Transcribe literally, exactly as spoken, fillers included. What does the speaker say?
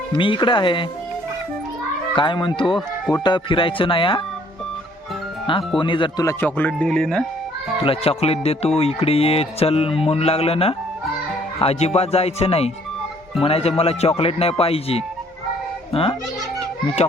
मी इकडे आहे. काय म्हणतो, कुठं फिरायचं नाही हा. हां, कोणी जर तुला चॉकलेट दिली ना, तुला चॉकलेट देतो, इकडे ये, चल म्हणू लागलं ना, अजिबात जायचं नाही. म्हणायचं मला चॉकलेट नाही पाहिजे. हां, मी चॉक.